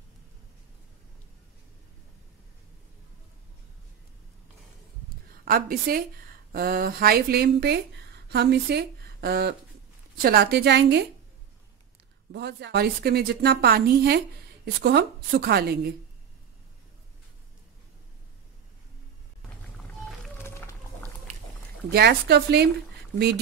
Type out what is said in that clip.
अब इसे high flame पे हम इसे चलाते जाएंगे बहुत ज़्यादा, और इसके में जितना पानी है इसको हम सुखा लेंगे। गैस का फ्लेम मीडियम।